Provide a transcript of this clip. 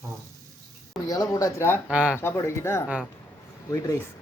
உனக்கு இலை போட்டாச்சுடா. சாப்பாடு வைக்கிட்டா? White rice.